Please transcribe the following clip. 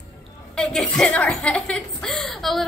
It gets in our heads a little.